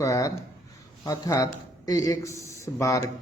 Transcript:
Square, অর্থাৎ এই x bar.